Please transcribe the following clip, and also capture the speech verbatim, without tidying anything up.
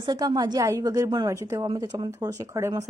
जसं का माझी आई वगैरे बनवायची तेव्हा मी त्याच्यामध्ये थोडेसे खडे मसाले.